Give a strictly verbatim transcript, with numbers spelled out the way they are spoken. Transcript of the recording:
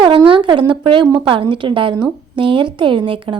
ഉറങ്ങാൻ കിടന്നപ്പോഴേ ഉമ്മ പറഞ്ഞിട്ടുണ്ടായിരുന്നു നേരത്തെ എഴുന്നേക്കണം.